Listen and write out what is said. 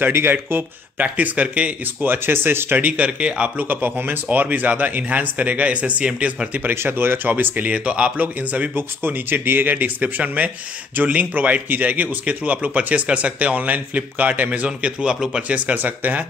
Study guide को practice करके, इसको अच्छे से स्टडी करके आप लोग का परफॉर्मेंस और भी ज़्यादा इन्हांस करेगा SSC MTS भर्ती परीक्षा 2024 के लिए। तो आप लोग इन सभी बुक्स को नीचे दिए गए डिस्क्रिप्शन में जो लिंक प्रोवाइड की जाएगी उसके थ्रू आप लोग परचेस कर सकते हैं। ऑनलाइन फ्लिपकार्ट, अमेजोन के थ्रू आप लोग परचेस कर सकते हैं।